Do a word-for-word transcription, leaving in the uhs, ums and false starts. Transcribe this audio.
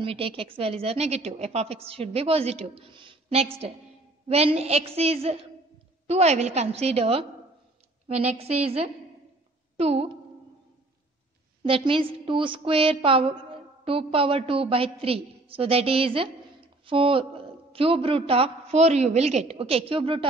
We take x values are negative, f of x should be positive. Next, when x is two, I will consider when x is two, that means two square power two power two by three. So that is four cube root of four you will get. Okay, cube root of.